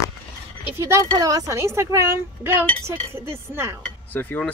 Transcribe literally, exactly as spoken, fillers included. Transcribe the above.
If you don't follow us on Instagram, go check this now. So if you want to